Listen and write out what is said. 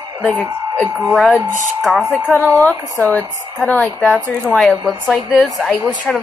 like a grunge gothic kind of look. So it's kind of like that's the reason why it looks like this. I was trying to